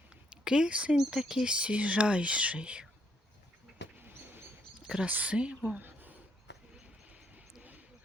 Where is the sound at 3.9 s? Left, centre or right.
Right.